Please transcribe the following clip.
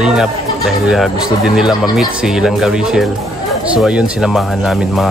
Kalingap dahil gusto din nila ma-meet si Langga Rachel. So ayun, sinamahan namin mga